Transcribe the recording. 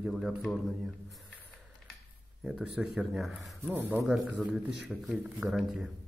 Делали обзор на нее. Это все херня. Ну, болгарка за 2000, какие гарантии.